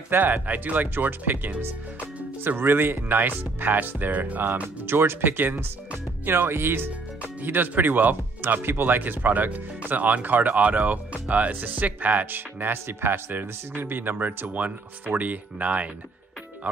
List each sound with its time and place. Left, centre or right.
0.1 s speech: right
4.8 s speech: right
12.4 s speech: right